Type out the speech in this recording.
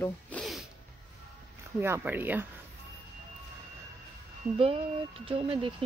तो यहाँ पड़ी है, बट जो मैं देखने।